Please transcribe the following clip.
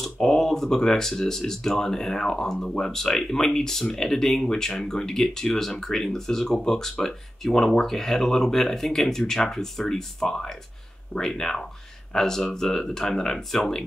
All of the book of Exodus is done and out on the website. It might need some editing, which I'm going to get to as I'm creating the physical books, but if you want to work ahead a little bit, I think I'm through chapter 35 right now as of the time that I'm filming.